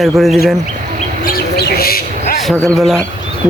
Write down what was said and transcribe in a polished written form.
করে দিবেন। সকালবেলা।